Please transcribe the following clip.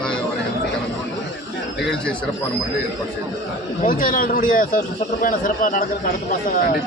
வருகை கலந்து கொண்டு நிகழ்ச்சியை சிறப்பான முறையில் ஏற்பாடு செய்திருந்தார். பொதுச் செயலாளருடைய சுற்றுப்பயணம் சிறப்பாக நடக்கிறதுக்கு அடுத்த மாதம். கண்டிப்பாக.